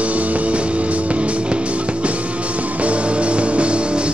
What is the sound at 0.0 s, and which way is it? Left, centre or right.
Music, right.